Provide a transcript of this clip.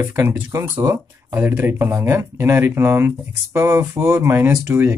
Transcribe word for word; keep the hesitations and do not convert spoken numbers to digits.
கண்டுபிடிச்சிருக்கோம். ஸோ அதை எடுத்து ரைட் பண்ணலாங்க. என்ன ரைட் பண்ணலாம்? X power four minus two.